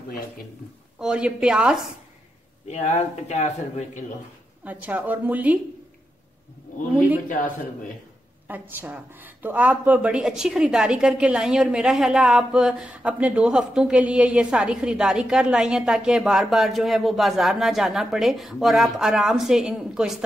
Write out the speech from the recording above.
रुपया किलो। और ये प्याज? प्याज 50 रुपए किलो। अच्छा, और मूली? मूली 50 रुपए। अच्छा, तो आप बड़ी अच्छी खरीदारी करके लाई हैं और मेरा ख्याल है आप अपने 2 हफ्तों के लिए ये सारी खरीदारी कर लाई हैं ताकि बार बार जो है वो बाजार ना जाना पड़े और आप आराम से इनको।